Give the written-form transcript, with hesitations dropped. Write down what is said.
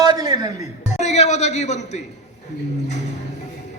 ಬಾಗಿಲಿನಲ್ಲಿ ಅವರಿಗೆ ಒದಗಿ ಬಂತೆ.